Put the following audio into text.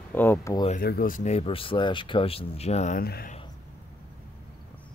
Oh boy, there goes neighbor slash cousin John.